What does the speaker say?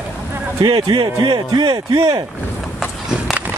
뒤에, 뒤에, 뒤에, 뒤에, 뒤에.